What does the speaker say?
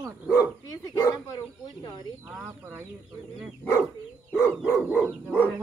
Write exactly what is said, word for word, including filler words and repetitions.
Fíjense que andan por un culto ahorita. Ah, por ahí, por la iglesia. Sí.